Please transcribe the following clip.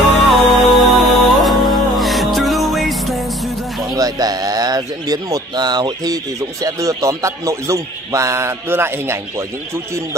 Mọi người, để diễn biến một hội thi thì Dũng sẽ đưa tóm tắt nội dung và đưa lại hình ảnh của những chú chim.